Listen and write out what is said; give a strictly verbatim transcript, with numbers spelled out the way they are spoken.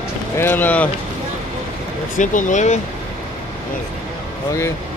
And uh, ciento nueve. Okay.